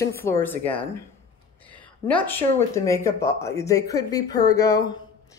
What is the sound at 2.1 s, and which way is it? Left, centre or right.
Speech, centre.